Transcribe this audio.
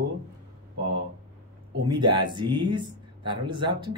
با امید عزیز در حال ضبطیم.